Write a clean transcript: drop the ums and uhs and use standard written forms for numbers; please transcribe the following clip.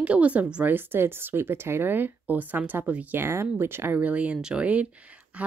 It was a roasted sweet potato or some type of yam, which I really enjoyed. I